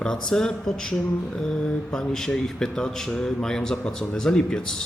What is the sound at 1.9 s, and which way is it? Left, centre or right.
A man's voice, centre.